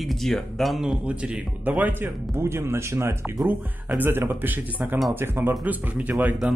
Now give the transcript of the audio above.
И где данную лотерейку. Давайте будем начинать игру. Обязательно подпишитесь на канал Технобар Плюс, прожмите лайк данному.